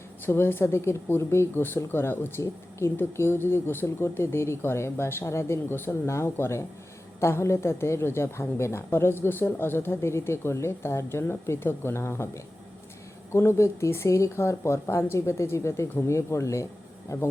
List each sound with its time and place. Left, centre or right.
0.3 s speech: left